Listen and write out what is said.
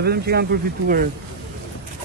Vetëm që kanë përfituar.